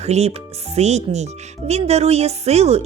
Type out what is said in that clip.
Хліб ситній, він дарує силу.